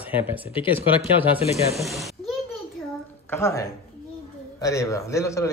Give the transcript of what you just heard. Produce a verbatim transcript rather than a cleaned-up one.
हैं पैसे, ठीक है। इसको रख के आओ जहाँ से लेके आए थे। ये देखो, कहाँ है? ये। अरे वाह, ले लो, चलो।